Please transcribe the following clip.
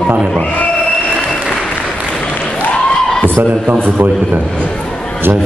Танева. Последен танц за двойката. Жай.